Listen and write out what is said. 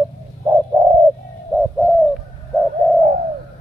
(no speech)